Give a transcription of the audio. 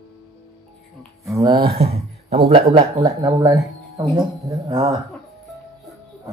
Nằm úp lại, úp lại, úp lại, nằm úp lại này. Nằm xuống. Rồi.